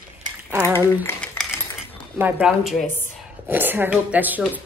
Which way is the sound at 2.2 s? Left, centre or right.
Centre.